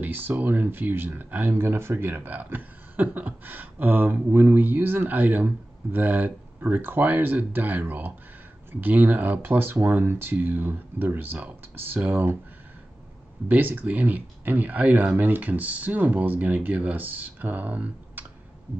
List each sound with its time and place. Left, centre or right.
0.0 s speech: right
13.5 s speech: right